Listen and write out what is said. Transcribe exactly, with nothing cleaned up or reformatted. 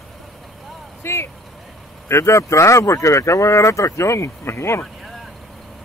Sí. Es de atrás, porque de acá va a dar tracción, mejor.